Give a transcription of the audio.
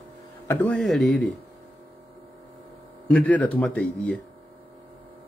Andũ aya erĩ rĩ, nĩ ndĩrenda tũmateithie.